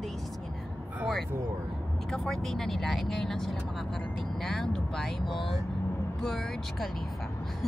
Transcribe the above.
Days niya na? Fourth. Four. Ika-fourth day na nila and ngayon lang sila makakarating ng Dubai Mall Burj Khalifa.